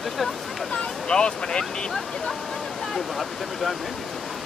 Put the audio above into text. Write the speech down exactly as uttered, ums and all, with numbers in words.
Klaus, mein Handy. Was hab ich denn mit deinem Handy?